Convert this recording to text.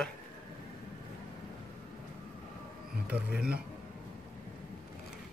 Tar vena.